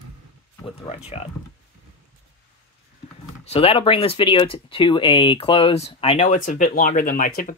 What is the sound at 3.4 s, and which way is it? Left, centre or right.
Speech, left.